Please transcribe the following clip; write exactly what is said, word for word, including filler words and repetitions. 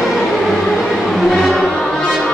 (no speech)